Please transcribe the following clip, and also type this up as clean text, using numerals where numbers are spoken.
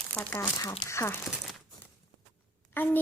ปากกาพัดค่ะ อัน